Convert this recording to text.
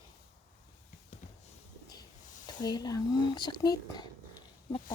ถอยหลังสักนิด มา